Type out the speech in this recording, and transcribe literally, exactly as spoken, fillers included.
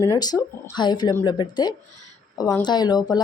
Minutes high ఫ్లేమ్లో పెడితే వంకాయ లోపల.